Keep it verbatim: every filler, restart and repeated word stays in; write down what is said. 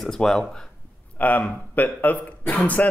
As well. Um, but of concern.